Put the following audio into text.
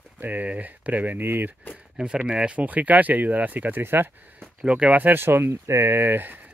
prevenir enfermedades fúngicas y ayudar a cicatrizar. Lo que va a hacer son